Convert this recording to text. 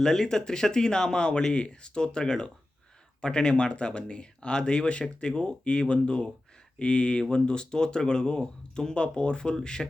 ಲಲಿತ ತ್ರಿಶತಿ ನಾಮಾವಳಿ ಸ್ತೋತ್ರಗಳು ಪಠಣೆ ಮಾಡ್ತಾ ಬನ್ನಿ. ಆ ದೈವಶಕ್ತಿಗೂ ಈ ಒಂದು ಸ್ತೋತ್ರಗಳಿಗೂ ತುಂಬ ಪವರ್ಫುಲ್ ಶಕ್ತಿ.